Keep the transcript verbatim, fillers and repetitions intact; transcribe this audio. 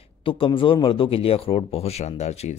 तो कमज़ोर मर्दों के लिए अखरोट बहुत शानदार चीज़।